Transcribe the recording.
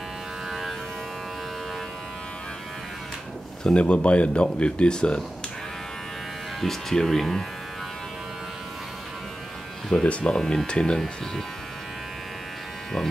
So never buy a dog with this tearing, because there's a lot of maintenance. You see. A lot of